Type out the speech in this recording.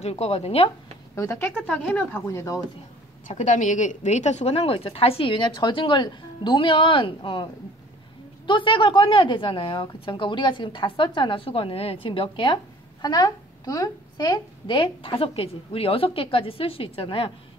둘 거거든요. 여기다 깨끗하게 해면 바구니에 넣으세요. 자, 그 다음에 얘 웨이터 수건 한 거 있죠. 다시, 왜냐면 젖은 걸 놓으면 또 새 걸 꺼내야 되잖아요. 그쵸? 그러니까 우리가 지금 다 썼잖아, 수건을. 지금 몇 개야? 하나, 둘, 셋, 넷, 다섯 개지. 우리 여섯 개까지 쓸 수 있잖아요.